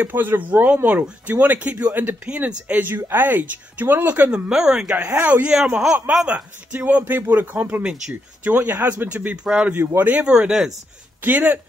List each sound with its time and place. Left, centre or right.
0.0 s speech: right
4.3 s speech: centre
9.8 s speech: right
10.2 s speech: centre
11.2 s speech: right